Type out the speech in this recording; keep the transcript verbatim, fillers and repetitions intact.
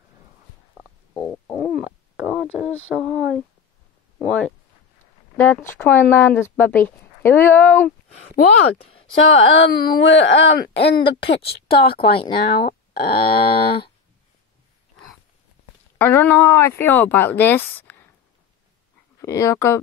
Oh, oh my god, that is so high. What? Let's try and land this puppy. Here we go. What? So, um, we're, um, in the pitch dark right now. Uh, I don't know how I feel about this. Look up.